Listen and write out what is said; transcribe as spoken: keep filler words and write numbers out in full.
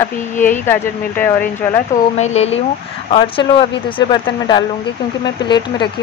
अभी यही गाजर मिल रहा है ऑरेंज वाला, तो मैं ले ली हूँ। और चलो अभी दूसरे बर्तन में डाल लूँगी क्योंकि मैं प्लेट में रखी।